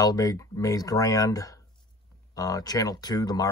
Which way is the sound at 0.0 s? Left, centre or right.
Centre.